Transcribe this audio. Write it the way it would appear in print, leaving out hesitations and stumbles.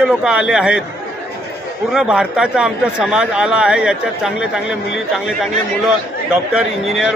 लोक आले आहेत. पूर्ण भारताचा आमचा समाज आला आहे. याच्यात चांगले चांगले मुली, चांगले चांगले मुलं, डॉक्टर, इंजिनियर.